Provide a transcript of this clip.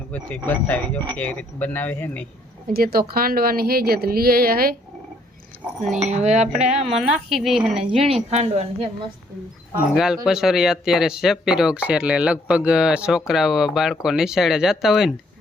બધું બતાવી જો કેવી રીતે બનાવે છે ને. હજી તો ખાંડવાની હે, જે તો લઈ આવ્યા હે ને હવે આપણે આમાં નાખી દઈએ ને ઝીણી ખાંડવાની છે મસ્ત. ગાલ પસોરી અત્યારે ચેપી રોગ છે, એટલે લગભગ છોકરાઓ બાળકો નિશાળે જતા હોય ને.